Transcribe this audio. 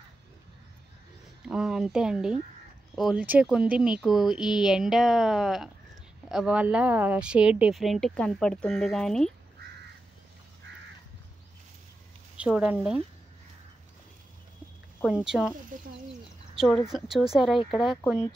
అంతే అండి. ఒలిచే కొంది మీకు ఈ ఎండ వల్ల షేడ్ డిఫరెంట్ కనపడుతుంది, కానీ చూడండి కొంచెం చూసారా ఇక్కడ కొంచెం.